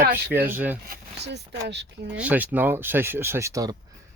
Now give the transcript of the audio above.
Świeży. Trzy staszki, nie? 6, no, 6 torb.